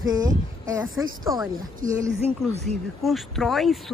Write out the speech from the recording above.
Ver essa história, que eles inclusive constroem